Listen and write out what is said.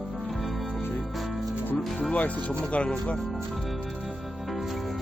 역시 블루 아이스 전문가라 그런가?